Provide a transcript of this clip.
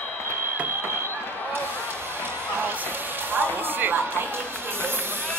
カーブは大変危険です。